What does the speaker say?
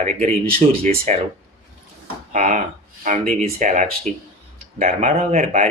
దగ్గర ఇన్సూర్ చేశారు. అంది విశాలాక్షి. ధర్మారావు గారి భార్య.